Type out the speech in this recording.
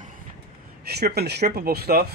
Stripping the strippable stuff.